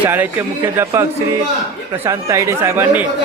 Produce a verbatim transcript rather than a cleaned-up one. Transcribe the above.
शाळेचे मुख्याध्यापक श्री प्रशांत तायडे साहेबांनी.